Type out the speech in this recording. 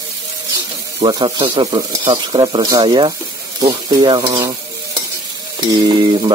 Buat subscriber saya, Ukti yang di